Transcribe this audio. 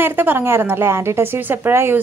നേരത്തെ പറഞ്ഞായിരുന്നല്ലേ ആൻറ്റിടസീവ്സ് എപ്പോഴാണ് യൂസ്